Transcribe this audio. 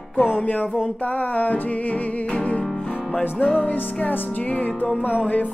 Come à vontade, mas não esquece de tomar o